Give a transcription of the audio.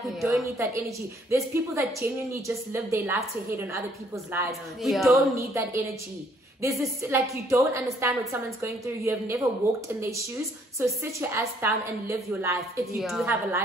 We don't need that energy. There's people that genuinely just live their life to hate on other people's lives. We don't need that energy. There's this, like, you don't understand what someone's going through. You have never walked in their shoes. So sit your ass down and live your life if you do have a life.